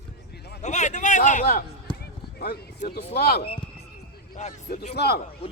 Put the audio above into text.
Давай, давай, Лев! Сам, Лев. Пан Святославе. Так, Святославе.